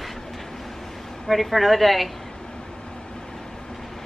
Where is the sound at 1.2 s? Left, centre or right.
Centre.